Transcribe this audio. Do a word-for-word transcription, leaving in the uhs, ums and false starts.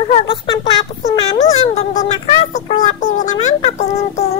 Huhugas ng plato si Mami, andun din ako. Si Kuya Piwi naman patingin-tingin.